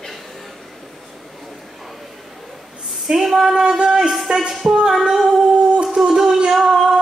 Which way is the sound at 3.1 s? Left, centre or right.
Centre.